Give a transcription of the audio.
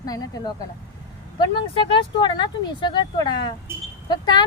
नाही ना त्या लोकाला. पण मग सगळंच तोडा ना तुम्ही, सगळंच तोडा फक्त.